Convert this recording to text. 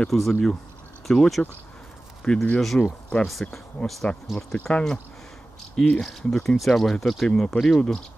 Я тут заб'ю кілочок, підв'яжу персик ось так вертикально і до кінця вегетативного періоду.